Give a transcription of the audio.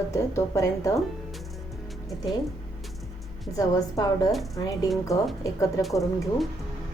तोपर्यंत इथे जवस पावडर आणि डिंक एकत्र करून घेऊ.